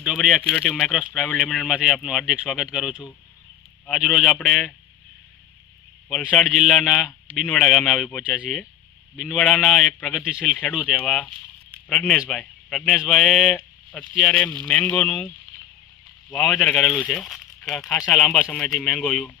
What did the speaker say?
Dobariya curative માઇક્રોસ private લિમિટેડમાંથી આપનું હાર્દિક સ્વાગત કરું છું. આજરોજ આપણે વલસાડ જિલ્લાના બિનવાડા ગામે આવી પહોંચ્યા છીએ. બિનવાડાના એક પ્રગતિશીલ ખેડૂત એવા પ્રજ્ઞેશભાઈએ અત્યારે મેંગોનું વાવેતર કરેલું છે. ખાસા લાંબા સમયથી મેંગો.